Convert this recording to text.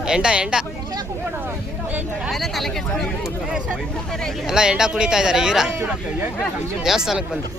ಎಂಡ ಎಂಡ ಎಲ್ಲ ಎಂಡ ಕುಡಿತಾ ಇದ್ದಾರೆ ಈರ ದೇವಸ್ಥಾನಕ್ಕೆ ಬಂದು.